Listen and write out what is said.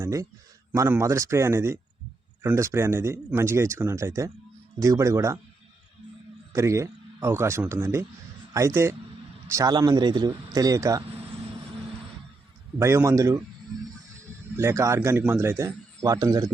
అండి. మనం మొదటి స్ప్రే అనేది, రెండో స్ప్రే అనేది మంచిగా ఇచ్చుకున్నట్లయితే దిగుబడి కూడా పెరిగే అవకాశం ఉంటుందండి. అయితే చాలామంది రైతులు తెలియక బయో మందులు లేక ఆర్గానిక్ మందులు అయితే వాడటం జరుగుతుంది.